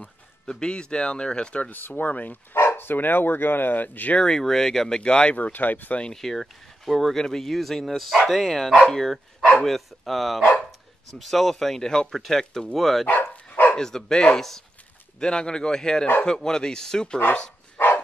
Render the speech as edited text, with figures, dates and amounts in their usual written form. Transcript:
The bees down there have started swarming, so now we're going to jerry-rig a MacGyver type thing here, where we're going to be using this stand here with some cellophane to help protect the wood as the base. Then I'm going to go ahead and put one of these supers.